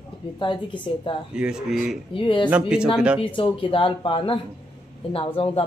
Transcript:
Ipi tai ti kisei ta. USB, USB nampi chowkidar. Nampi chowkidar pa na. Inao jong dam.